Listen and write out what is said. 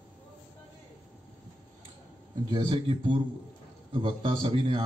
जैसे कि पूर्व वक्ता सभी ने।